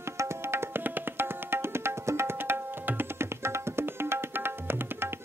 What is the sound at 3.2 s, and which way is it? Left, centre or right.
Tabla, right.